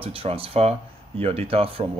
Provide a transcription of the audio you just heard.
To transfer your data from